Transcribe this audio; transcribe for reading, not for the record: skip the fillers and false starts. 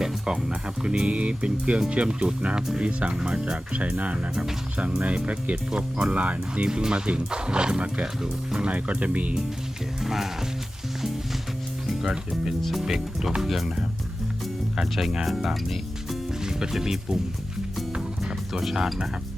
แกะกล่องนะครับตัวนี้เป็นเครื่องเชื่อมจุดนะครับที่สั่งมาจากไชน่านะครับ สั่งในแพ็กเกจพวกออนไลน์นะนี่เพิ่งมาถึงเราจะมาแกะดูข้างในก็จะมีแกะมา นี่ก็จะเป็นสเปคตัวเครื่องนะครับ การใช้งานตามนี้ นี่ก็จะมีปุ่ม กับตัวชาร์จนะครับ